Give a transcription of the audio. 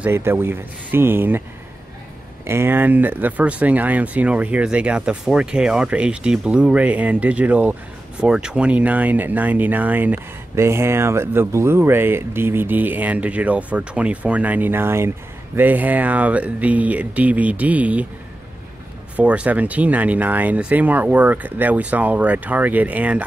8 that we've seen. And the first thing I am seeing over here is they got the 4K Ultra HD Blu-ray and digital for $29.99. They have the Blu-ray DVD and digital for $24.99. They have the DVD for $17.99, the same artwork that we saw over at Target. And